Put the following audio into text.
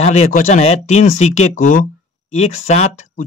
यहाँ देखिए क्वेश्चन है, 3 सिक्के को एक साथ।